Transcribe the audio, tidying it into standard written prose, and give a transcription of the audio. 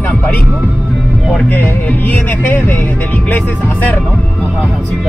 Paringo, porque el ING del inglés es hacer, ¿no? Ajá, sí, claro.